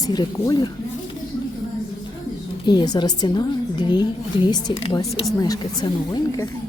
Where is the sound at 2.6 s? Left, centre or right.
Centre.